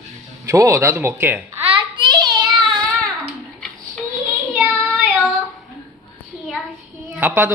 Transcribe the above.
줘, 나도 먹게. 아니야. 싫어요. 싫어, 싫어. 아빠도.